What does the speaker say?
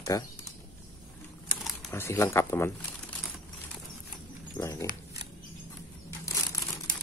Ada. Masih lengkap teman. Nah ini.